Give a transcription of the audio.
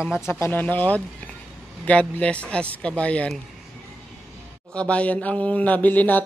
Salamat sa panonood. God bless us, kabayan. Kabayan, ang nabili natin.